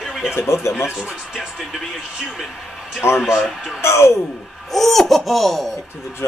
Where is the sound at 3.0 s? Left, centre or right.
Left.